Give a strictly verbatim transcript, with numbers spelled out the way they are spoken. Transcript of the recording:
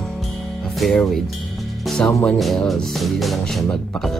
affair with someone else. Hindi na lang siya magpakatatag.